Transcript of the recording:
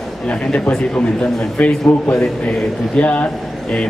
La gente puede seguir comentando en Facebook, puede tuitear,